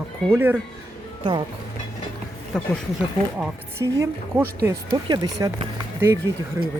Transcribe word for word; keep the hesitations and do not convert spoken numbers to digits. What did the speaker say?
Колір. Так, також вже по акції. Коштує сто п'ятдесят дев'ять гривень.